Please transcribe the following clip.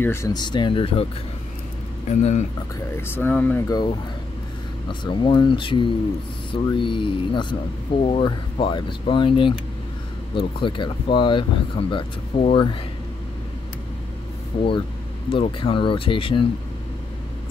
Peterson standard hook. And then, okay, so now I'm gonna go nothing on 1, 2, 3, nothing on 4, 5 is binding. Little click out of 5, come back to 4, 4, little counter rotation.